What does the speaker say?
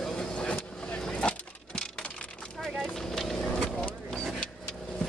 Sorry, guys.